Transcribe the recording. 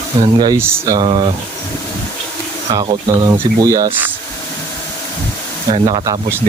Ayan guys, hakot na ng sibuyas. Ayan, nakatapos din.